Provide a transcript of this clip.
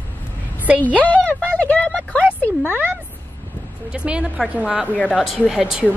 Say yay, I finally got out my car seat, moms. So we just made it in the parking lot. We are about to head to